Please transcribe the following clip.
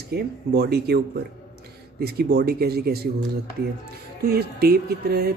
इसके बॉडी के ऊपर, इसकी बॉडी कैसी कैसी हो सकती है। तो ये टेप की तरह है।